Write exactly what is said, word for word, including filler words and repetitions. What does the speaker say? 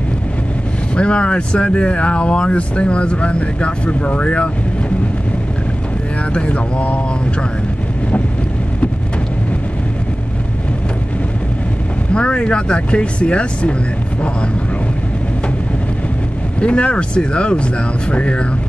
Remember I said it, how long this thing was when it got through Berea? Yeah, I think it's a long train. Where you got that K C S unit from? Really? You never see those down through here.